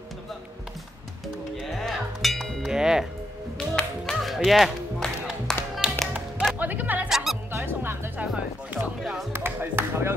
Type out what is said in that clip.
得唔得？耶！耶！耶！喂，我哋今日咧就係紅隊送藍隊上去，送咗。係時候休。